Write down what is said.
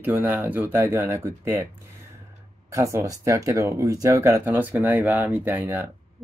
な状態ではなくって、火葬したけど浮いちゃうから楽しくないわ、みたいな。